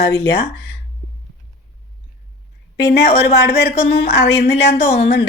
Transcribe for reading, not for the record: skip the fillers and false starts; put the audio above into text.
പിന്നെ ഒരുപാട് പേർക്കൊന്നും അറിയുന്നില്ല എന്ന് തോന്നുന്നുണ്ട്.